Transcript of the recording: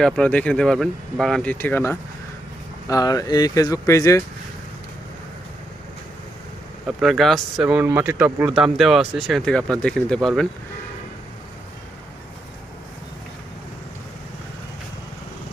আপনারা দেখে নিতে পারবেন বাগানটির ঠিকানা। আর এই ফেসবুক পেজে আপনার গাছ এবং মাটির টবগুলোর দাম দেওয়া আছে, সেখান থেকে আপনারা দেখে নিতে পারবেন।